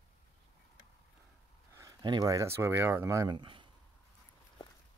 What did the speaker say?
Anyway, that's where we are at the moment.